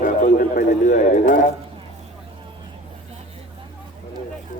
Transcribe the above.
เบิ่งกันไปเรื่อยๆนะครับ